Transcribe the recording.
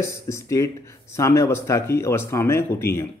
State साम्यावस्था की अवस्था में होती हैं।